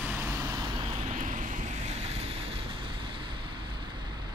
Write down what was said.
(no speech)